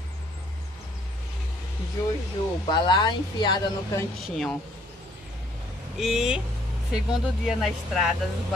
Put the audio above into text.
Jujuba, lá enfiada no cantinho. E segundo dia na estrada,